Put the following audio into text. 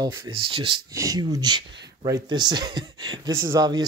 Is just huge, right? This is obviously.